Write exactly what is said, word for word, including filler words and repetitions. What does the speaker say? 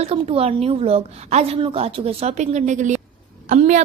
Welcome to our new vlog. आज हम लोग आ चुके हैं शॉपिंग करने के लिए। अम्मी।